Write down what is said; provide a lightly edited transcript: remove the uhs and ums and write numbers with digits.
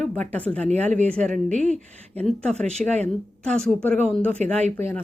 But అసలు ధనియాలు వేశారండి, ఎంత ఫ్రెష్గా ఎంత సూపర్గా ఉందో ఫిదా అయిపోయాను.